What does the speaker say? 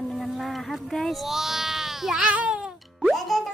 Dengan lahap guys. Wow.